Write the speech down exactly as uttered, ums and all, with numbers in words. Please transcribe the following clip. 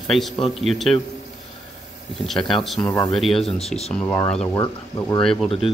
Facebook, YouTube. You can check out some of our videos and see some of our other work, but we're able to do